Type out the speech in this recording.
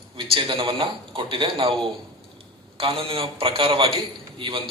ವಿಚ್ಛೇದನವನ್ನ ಕೊಟ್ಟಿದೆ. ನಾವು ಕಾನೂನಿನ ಪ್ರಕಾರವಾಗಿ ಈ ಒಂದು.